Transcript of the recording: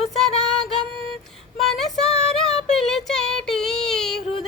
సరాగం మనసారా పిలిచేటి.